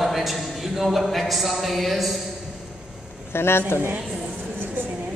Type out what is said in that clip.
To mention, do you know what next Sunday is? San Anthony.